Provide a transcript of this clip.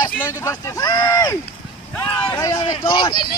Löngu köstur. Jæja, Viktor!